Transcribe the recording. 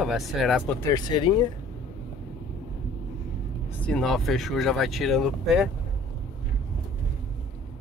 Vai acelerar por terceirinha. Sinal fechou, já vai tirando o pé.